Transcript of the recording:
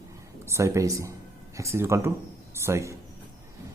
6 পেয়েছি, x is equal to 6।